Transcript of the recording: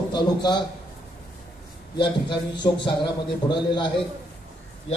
तालुका या ठिकाणी शोकसागरामध्ये बुडालेला आहे. या.